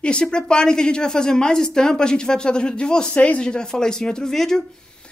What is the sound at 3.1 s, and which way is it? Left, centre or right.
Speech, left.